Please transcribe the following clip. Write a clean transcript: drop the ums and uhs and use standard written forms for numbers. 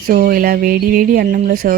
So ఇలా వేడి వేడి అన్నంలో సర్వ్.